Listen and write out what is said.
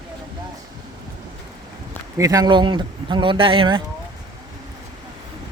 มีทางลงทางโน้นได้ใช่ไหม?